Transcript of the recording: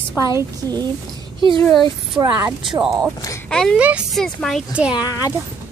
Spiky. He's really fragile. And this is my dad.